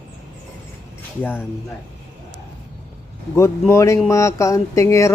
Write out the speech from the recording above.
Yan. Good morning, mga kaantingero.